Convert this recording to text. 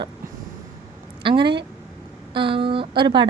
അങ്ങനെ ഒരുപാട്.